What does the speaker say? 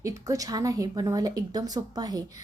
इतकं छान आहे, बनवायला एकदम सोपं आहे.